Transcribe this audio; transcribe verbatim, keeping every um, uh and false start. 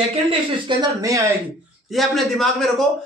Second list इसके अंदर नहीं आएगी, ये अपने दिमाग में रखो।